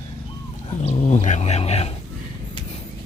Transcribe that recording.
โอ้งามงามงาม